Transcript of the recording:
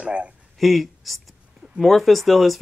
Man. Morph is still his